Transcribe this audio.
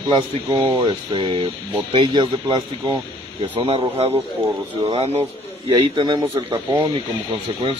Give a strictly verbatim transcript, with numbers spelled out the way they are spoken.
Plástico, este, botellas de plástico que son arrojados por ciudadanos y ahí tenemos el tapón y como consecuencia.